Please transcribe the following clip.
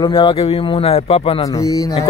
Mira que vimos una de papa, nano. Sí, no.